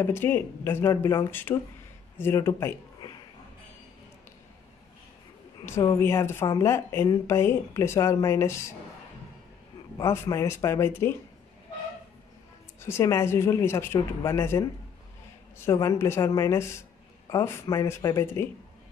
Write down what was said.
By 3 does not belongs to 0 to pi. So we have the formula n pi plus or minus of minus pi by 3. So same as usual, we substitute 1 as n. So 1 plus or minus of minus pi by 3.